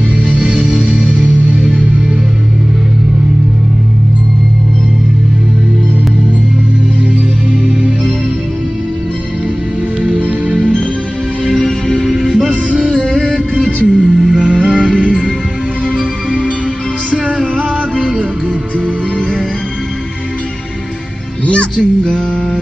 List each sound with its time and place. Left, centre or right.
0.4 s music: right
1.7 s music: right
11.5 s music: centre
12.1 s music: centre
12.8 s music: left
13.8 s music: right
14.4 s music: right
14.8 s music: left
17.9 s music: right
21.7 s music: left